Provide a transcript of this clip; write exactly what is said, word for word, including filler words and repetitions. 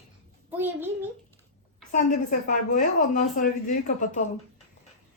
Boyayabilir miyim? Sen de bir sefer boya, ondan sonra videoyu kapatalım.